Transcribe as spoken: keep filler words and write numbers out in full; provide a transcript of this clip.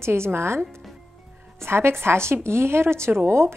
헤르츠이지만 사백사십이 헤르츠로.